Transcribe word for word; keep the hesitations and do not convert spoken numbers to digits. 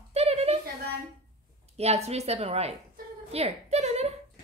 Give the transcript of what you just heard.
Seven. Yeah, three seven right. Here.